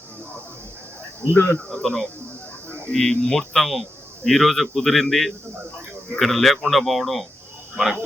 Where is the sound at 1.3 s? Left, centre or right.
Left.